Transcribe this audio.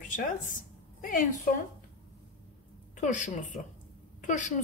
Dökeceğiz. Ve en son turşumuzu. Turşumuzu.